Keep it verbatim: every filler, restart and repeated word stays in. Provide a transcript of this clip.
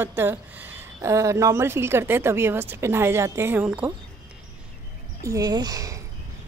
बहुत normal feel करते हैं तभी ये वस्त्र पहनाए जाते हैं उनको। ये।